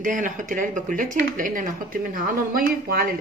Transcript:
ده أنا هحط العلبة كلها لأن أنا هحط منها على المية وعلى.